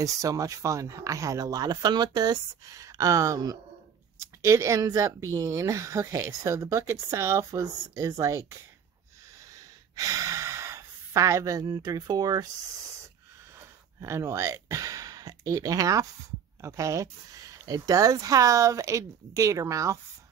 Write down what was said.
Is so much fun. I had a lot of fun with this. It ends up being, okay, so the book itself is like 5 3/4 and what, 8.5. Okay. It does have a gator mouth.